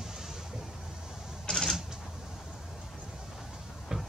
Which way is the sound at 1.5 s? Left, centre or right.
Centre.